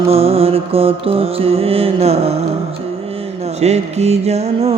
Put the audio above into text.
আমার কত চেনা, সে কি জানো?